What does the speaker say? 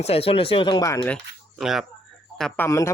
ใส่โซลาร์เซลล์ทั้งบ้านเลยนะครับ ถ้าปั๊มมันท